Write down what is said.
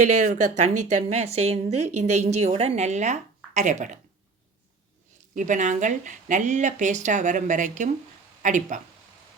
இதில் இருக்க தண்ணித்தன்மை சேர்ந்து இந்த இஞ்சியோட நல்லா அரைப்படும். இப்போ நாங்கள் நல்ல பேஸ்ட்டாக வரும் வரைக்கும் அடிப்போம்.